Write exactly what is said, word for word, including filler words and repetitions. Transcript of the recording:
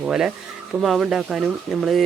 അതുപോലെ ഉപ്പുമാവ് ഉണ്ടാക്കാനും നമ്മൾ.